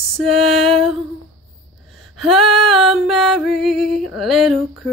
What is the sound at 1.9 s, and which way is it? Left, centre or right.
Gasp, centre.